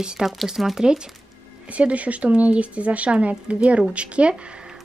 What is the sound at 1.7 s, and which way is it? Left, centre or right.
Speech, right.